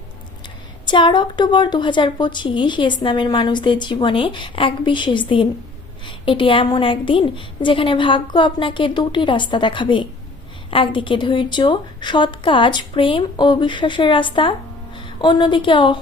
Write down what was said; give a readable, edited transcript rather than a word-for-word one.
4 October 2025 S নামের মানুষদের জীবনে এক বিশেষ দিন। এটি এমন একদিন যেখানে ভাগ্য আপনাকে দুটি রাস্তা দেখাবে। একদিকে ধৈর্য, সৎ কাজ, প্রেম ও বিশ্বাসের রাস্তা, অন্যদিকে।